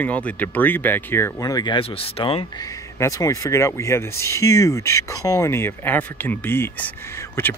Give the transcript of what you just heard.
All the debris back here, one of the guys was stung. And that's when we figured out we had this huge colony of African bees, which